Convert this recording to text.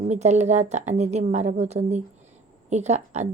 మీ తలరాత అనేది మారబోతుంది. ఇక.